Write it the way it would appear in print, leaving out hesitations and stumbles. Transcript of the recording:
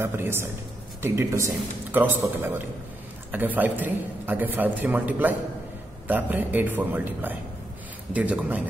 ତାପରେ ଏ ସାଇଡ୍ ଠିକ୍ ditto same cross ପକେଇଲା ପରି ଆଗେ 5 3, ଆଗେ 5 3 ମଲ୍ଟିପ୍ଲାଏ, ତାପରେ 8 4 ମଲ୍ଟିପ୍ଲାଏ, ଦୁଇଟା ଯାକ ମାଇନସ୍।